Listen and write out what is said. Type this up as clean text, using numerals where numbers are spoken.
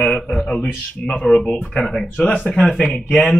a loose nut or a bolt kind of thing. So that's the kind of thing, again,